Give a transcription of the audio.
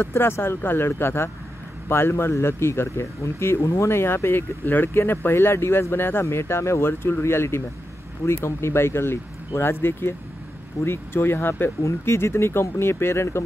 17 साल का लड़का था पाल्मर लकी करके, उन्होंने यहाँ पे एक लड़के ने पहला डिवाइस बनाया था मेटा में, वर्चुअल रियलिटी में, पूरी कंपनी बाई कर ली। और आज देखिए पूरी जो यहाँ पे उनकी जितनी कंपनी है, पेरेंट।